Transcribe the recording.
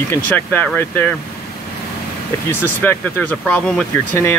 You can check that right there. If you suspect that there's a problem with your 10 amp